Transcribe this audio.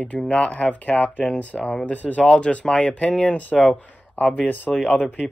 Do not have captains. This is all just my opinion, so obviously other people.